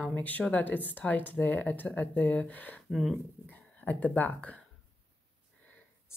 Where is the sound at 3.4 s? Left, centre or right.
Left.